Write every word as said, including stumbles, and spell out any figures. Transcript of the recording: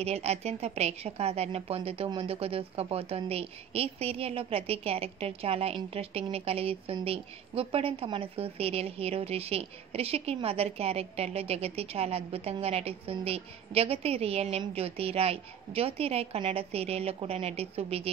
Serial అత్యంత ప్రేక్షకాదరణ పొందుతూ ముందుకు దూసుకుపోతుంది. ఈ సీరియల్లో ప్రతి క్యారెక్టర్ చాలా ఇంట్రెస్టింగ్ని కలిగిస్తుంది. గుప్పెడంత మనసు సీరియల్ హీరో రిషి. రిషికి మదర్ క్యారెక్టర్లో జగతి చాలా అద్భుతంగా నటిస్తుంది. జగతి రియల్ నేమ్ జ్యోతి రాయ్. జ్యోతి రాయ్ కన్నడ సీరియల్లో కూడా నటిస్తూ బిజీ.